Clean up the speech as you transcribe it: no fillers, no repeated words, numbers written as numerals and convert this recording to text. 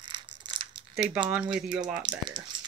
They bond with you a lot better.